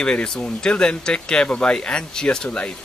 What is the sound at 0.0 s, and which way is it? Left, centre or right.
Speech, centre.